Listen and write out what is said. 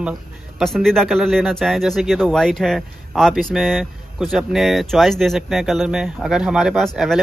पसंदीदा कलर लेना चाहें, जैसे कि ये तो वाइट है, आप इसमें कुछ अपने चॉइस दे सकते हैं कलर में। अगर हमारे पास अवेलेबल।